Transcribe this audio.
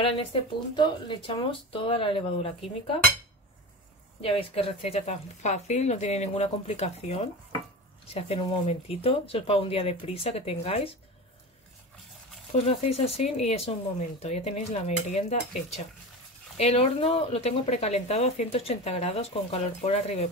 Ahora en este punto le echamos toda la levadura química. Ya veis qué receta tan fácil, no tiene ninguna complicación. Se hace en un momentito. Eso es para un día de prisa que tengáis. Pues lo hacéis así y es un momento. Ya tenéis la merienda hecha. El horno lo tengo precalentado a 180 grados con calor por arriba y